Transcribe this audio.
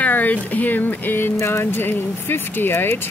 Married him in 1958.